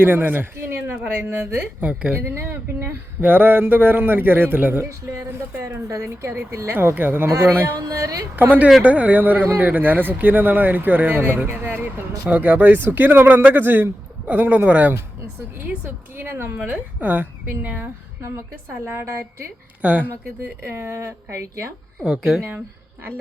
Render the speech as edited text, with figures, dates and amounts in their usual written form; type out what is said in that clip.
തന്നെ. സുക്കീനി എന്നാ പറയുന്നത്. ഓക്കെ. ഇതിന് പിന്നെ വേറെ എന്ത് പേരൊന്നും എനിക്കറിയത്തില്ല അത്. ഇംഗ്ലീഷിൽ വേറെ എന്തോ പേരുണ്ട്, അതെനിക്കറിയത്തില്ല. ഓക്കെ, അത് നമുക്ക് വേണമെങ്കിൽ അറിയാവുന്നവര് കമൻറ്റ് ചെയ്യട്ടെ, അറിയാവുന്നവർ കമൻറ്റ് ചെയ്യട്ടെ. ഞാൻ സുക്കീന എന്നാണ് എനിക്കും അറിയാന്നുള്ളത്. എനിക്കത് അറിയത്തുള്ളൂ. ഓക്കെ, അപ്പോൾ ഈ സുക്കീനെ നമ്മൾ എന്തൊക്കെ ചെയ്യും, അതും കൂടെ ഒന്ന് പറയാമോ? ഈ സുക്കീനെ നമ്മള് പിന്നെ നമുക്ക് സലാഡായിട്ട് നമുക്കിത് കഴിക്കാം. ഓക്കെ. പിന്നെ.